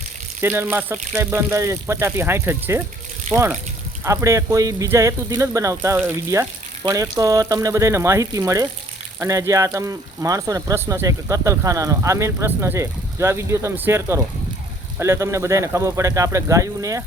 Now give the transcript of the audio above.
ચેનલમાં સબસ્ક્રાઈબર અંદાજે 50થી 60 જ છે, પણ આપણે કોઈ બીજા હેતુથી નથી બનાવતા વિડીયા, પણ એક તમને બધાને માહિતી મળે. અને જે આ માણસોને પ્રશ્ન છે કે કતલખાનાનો આ મેઇન પ્રશ્ન છે, જો આ વિડીયો તમે શેર કરો એટલે તમને બધાને ખબર પડે કે આપણે ગાયુંને.